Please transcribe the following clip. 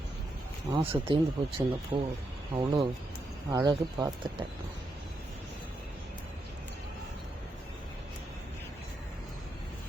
ஆசை தீர்ந்து போச்சு இந்த பூ. அவ்வளோ அழகு பார்த்துட்டேன்.